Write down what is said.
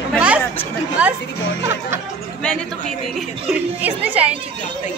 मस्त मस्त। मैंने तो पी ली, इसने चाय नहीं पी।